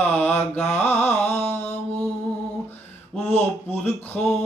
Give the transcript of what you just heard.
गाँव, वो पुरखों।